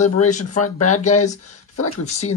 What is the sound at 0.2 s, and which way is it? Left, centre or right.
Speech, left.